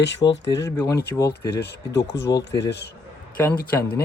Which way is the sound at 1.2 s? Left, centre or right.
Left.